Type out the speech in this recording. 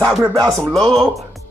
Talking about some love.